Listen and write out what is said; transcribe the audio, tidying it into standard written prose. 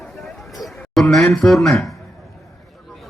949.